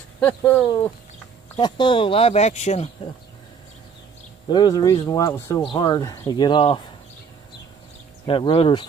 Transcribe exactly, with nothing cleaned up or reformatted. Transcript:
Oh, live action. There's a reason why it was so hard to get off. That rotor's